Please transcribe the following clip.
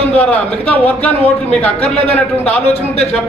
ద్వారా మిగతా వర్గాన్ని ఓట్లు మీకు అక్కర్లేదనేటువంటి ఆలోచన ఉంటే చెప్పండి.